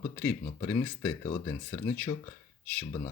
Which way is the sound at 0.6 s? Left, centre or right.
Centre.